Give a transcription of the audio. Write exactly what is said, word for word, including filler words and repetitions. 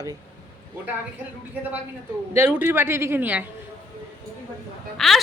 ওটা আগে খেলে রুটি খেতে পারবি না তো। দে, রুটির বাটি এদিকে নিয়ে আয়। আর।